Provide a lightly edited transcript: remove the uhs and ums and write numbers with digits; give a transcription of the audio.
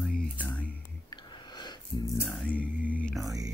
Nai, nai, nai.